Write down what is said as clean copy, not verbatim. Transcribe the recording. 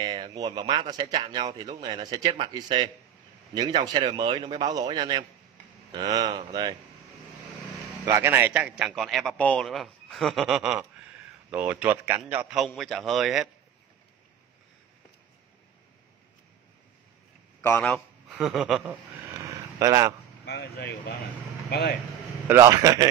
Nguồn và mát nó sẽ chạm nhau thì lúc này nó sẽ chết mặt IC. Những dòng xe đời mới nó mới báo lỗi nha anh em. Đây. Và cái này chắc chẳng còn Evapo nữa đâu. Đồ chuột cắn cho thông với chả hơi hết. Còn không? Thế nào? Bác ơi, dây của bác này. Bác ơi. Rồi.